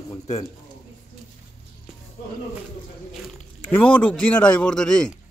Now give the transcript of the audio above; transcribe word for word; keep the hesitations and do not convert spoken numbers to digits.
Kunten. Himo duk jina driver dari.